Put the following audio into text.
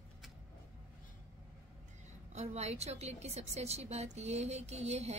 और white chocolate की सबसे अच्छी बात यह है कि ये है।